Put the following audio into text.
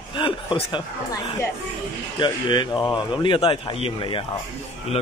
好辛苦。同埋腳軟。腳軟哦，咁呢個都係體驗嚟嘅嚇。原來。